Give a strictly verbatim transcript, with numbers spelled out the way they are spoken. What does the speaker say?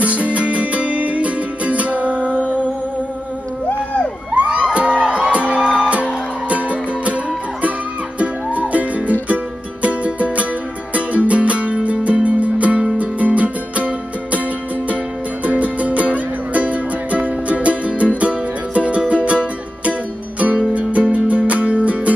Season.